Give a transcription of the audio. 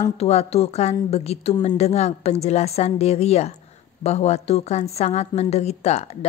Orang tua Turkan begitu mendengar penjelasan Deria bahwa Turkan sangat menderita.